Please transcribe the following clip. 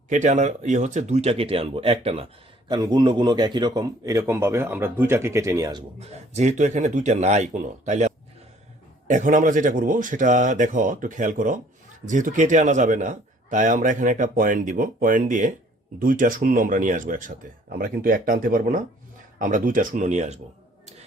কেটে আনার ইয়ে হচ্ছে দুইটা কেটে আনবো, একটা না, কারণ গুণ্য গুণক একই রকম, এরকমভাবে আমরা দুইটাকে কেটে নিয়ে আসবো। যেহেতু এখানে দুইটা নাই কোনো, তাইলে এখন আমরা যেটা করব সেটা দেখো, একটু খেয়াল করো। যেহেতু কেটে আনা যাবে না, তাই আমরা এখানে একটা পয়েন্ট দিব। পয়েন্ট দিয়ে দুইটা শূন্য আমরা নিয়ে আসবো একসাথে। আমরা কিন্তু একটা আনতে পারবো না, আমরা দুইটা শূন্য নিয়ে আসবো।